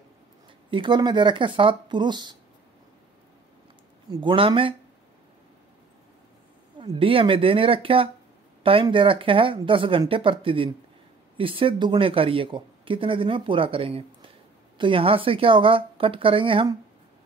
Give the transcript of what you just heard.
Equal में दे रखे 7 पुरुष गुणा में डी हमें देने रखा, टाइम दे रखा है 10 घंटे प्रतिदिन, इससे दुगने कार्य को कितने दिन में पूरा करेंगे। तो यहाँ से क्या होगा, कट करेंगे हम।